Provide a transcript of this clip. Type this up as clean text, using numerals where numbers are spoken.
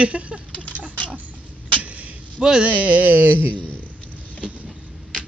Boleh.